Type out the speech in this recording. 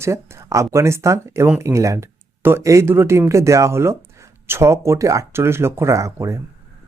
আফগানিস্তান এবং ইংল্যান্ড। তো এই দুটো টিমকে দেওয়া হলো 6 কোটি 48 লক্ষ টাকা করে।